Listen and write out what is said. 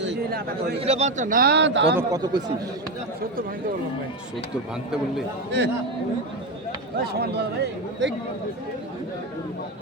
কত কত কইছিস? 70 ভাঙতে বললি।